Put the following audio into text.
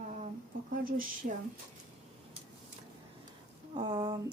Покажу ще.